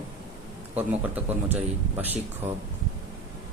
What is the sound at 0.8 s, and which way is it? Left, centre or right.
Speech, centre.